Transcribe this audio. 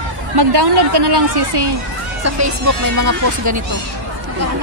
Mag-download ka na lang, sisi. Sa Facebook may mga post ganito.